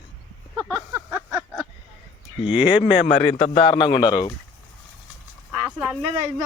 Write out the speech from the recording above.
ఏం మేము మరి ఇంత దారుణంగా ఉన్నారు? అసలు అన్నది.